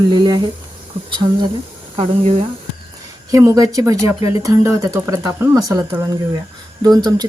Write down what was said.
फुललेले आहेत, खूप छान झाले. काढून घेऊया. हे मुगाची भजी आपल्याला थंड होते तोपर्यंत आपण मसाला तळून घेऊया. 2 चमचे.